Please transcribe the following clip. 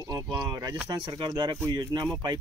રાજસ્થાન સરકાર દ્વારા કોઈ યોજનામાં પાઇપ.